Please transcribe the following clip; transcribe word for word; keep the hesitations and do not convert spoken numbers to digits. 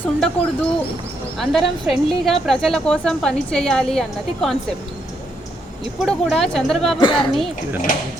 ఉండకూడదు, అందరం ఫ్రెండ్లీగా ప్రజల కోసం పనిచేయాలి అన్నది కాన్సెప్ట్. ఇప్పుడు కూడా చంద్రబాబు గారిని.